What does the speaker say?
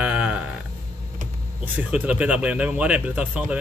O circuito da PWM da memória, a habilitação da